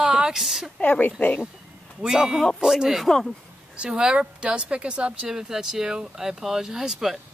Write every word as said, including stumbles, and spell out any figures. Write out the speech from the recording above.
Everything. We so hopefully we stink. won't. So whoever does pick us up, Jim, if that's you, I apologize, but.